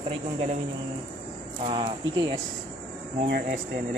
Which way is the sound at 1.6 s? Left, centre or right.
Centre.